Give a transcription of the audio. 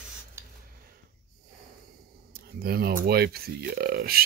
And then I'll wipe the